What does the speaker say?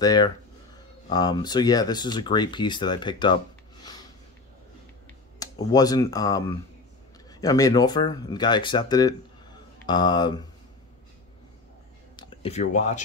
There. So yeah, this is a great piece that I picked up. It wasn't, I made an offer and the guy accepted it. If you're watching,